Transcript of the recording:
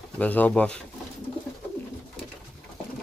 Bez obaw.